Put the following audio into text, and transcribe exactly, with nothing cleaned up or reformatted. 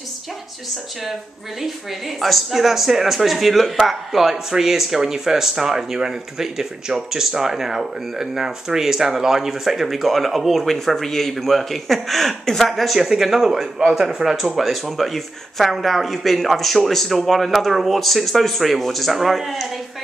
Just, yeah, it's just such a relief, really. It's I, yeah, that's it. And I suppose if you look back like three years ago when you first started and you were in a completely different job, just starting out, and, and now three years down the line, you've effectively got an award win for every year you've been working. In fact, actually, I think another one, I don't know if we're allowed to talk about this one, but you've found out you've been either shortlisted or won another award since those three awards. Is that right? Yeah, they